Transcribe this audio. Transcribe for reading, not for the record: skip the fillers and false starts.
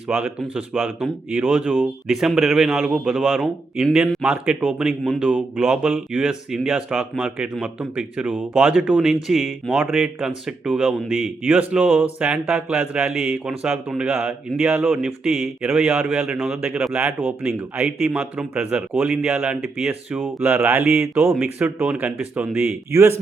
స్వాగతం, సుస్వాగతం. ఈ రోజు డిసెంబర్ 24 బుధవారం. Indian market opening ముందు global, US, India stock market మొత్తం పిక్చరు పాజిటివ్ నుంచి మోడరేట్ కన్స్ట్రక్టివ్ గా ఉంది. యుఎస్ లో Santa Claus rally కొనసాగుతుండగా ఇండియాలో నిఫ్టీ 26,200 దగ్గర flat opening. IT మాత్రం ప్రెజర్. కోల్ ఇండియా లాంటి పిఎస్యు ల ర్యాలీతో మిక్స్డ్ టోన్ కనిపిస్తోంది. యుఎస్.